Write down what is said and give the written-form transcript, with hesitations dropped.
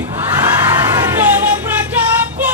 Bola pra cá!